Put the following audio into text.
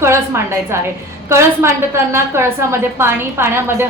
कळस मांडायचा आहे. कळस मांडताना कळसामध्ये पाणी, पाण्यामध्ये.